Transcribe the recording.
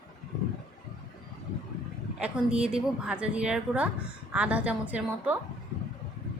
এখন দিয়ে দেব ভাজা জিরার গুঁড়া আধা চামচের মতো।